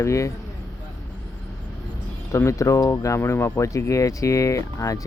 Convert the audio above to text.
આવીએ. તો મિત્રો, ગામડીમાં પહોંચી ગયા છીએ. આ.